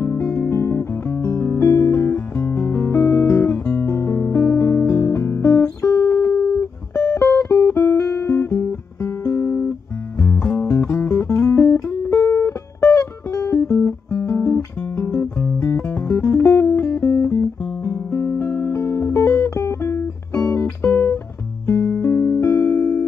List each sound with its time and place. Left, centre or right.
0.0 s guitar: left
4.8 s music: left
10.7 s guitar: left
21.6 s music: left